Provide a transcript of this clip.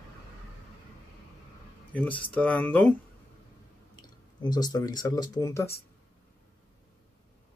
Y nos está dando. Vamos a estabilizar las puntas.